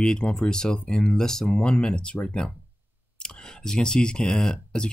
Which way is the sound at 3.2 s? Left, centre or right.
Centre.